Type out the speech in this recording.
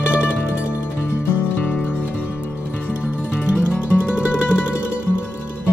(no speech)